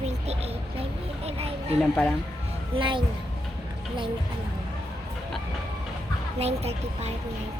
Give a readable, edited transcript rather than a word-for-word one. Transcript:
28, 9, 9, Ilan pa lang? 9. 9 pa lang. 9:35, 9.